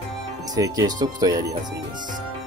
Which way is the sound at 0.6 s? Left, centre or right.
Centre.